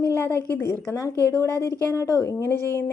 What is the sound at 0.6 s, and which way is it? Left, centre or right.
Speech, left.